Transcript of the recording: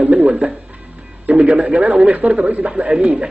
الماني والده. ان الجمعية العمومية اختارت الرئيس يبقى إحنا امين.